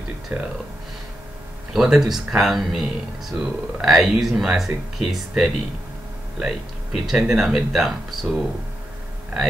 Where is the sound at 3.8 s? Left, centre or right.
Centre.